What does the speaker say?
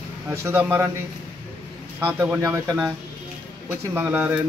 ᱥᱩᱫᱟᱢ ᱢᱟᱨᱟᱱᱰᱤ, ᱥᱟᱶᱛᱮ ᱵᱚᱱ ᱧᱟᱢᱮ ᱠᱟᱱᱟ ᱯᱚᱪᱷᱤᱢ ᱵᱟᱝᱞᱟ ᱨᱮᱱ।